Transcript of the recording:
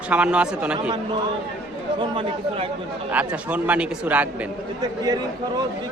সামান্য আছে তো নাকি? সামান্য সম্মানী কিছু রাখবেন। আচ্ছা, সম্মানী কিছু রাখবেন। এতে কেয়ারিং খরচ।